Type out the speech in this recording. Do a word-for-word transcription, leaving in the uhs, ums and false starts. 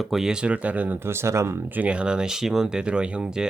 예수를 따르는 두 사람 중에 하나는 시몬 베드로의 형제.